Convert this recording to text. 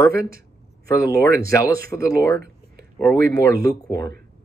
Fervent for the Lord and zealous for the Lord? Or are we more lukewarm?